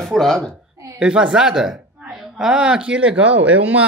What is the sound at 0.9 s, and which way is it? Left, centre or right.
Speech, centre.